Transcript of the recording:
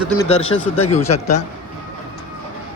तुम्ही दर्शन सुद्धा घेऊ शकता.